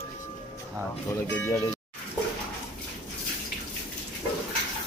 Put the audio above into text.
હા, થોડીક જગ્યા.